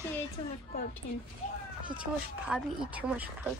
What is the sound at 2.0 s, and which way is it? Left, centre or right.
Speech, centre.